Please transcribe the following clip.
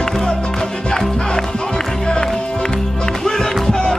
We don't care.